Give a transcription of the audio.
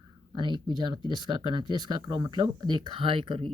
અને એકબીજાનો તિરસ્કાર કરનાર. તિરસ્કાર કરવો મતલબ દેખાઈ કરવી.